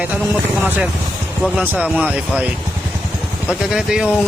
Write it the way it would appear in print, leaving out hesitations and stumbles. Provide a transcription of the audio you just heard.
Kahit anong motor mga sir, huwag lang sa mga FI. Pagka ganito yung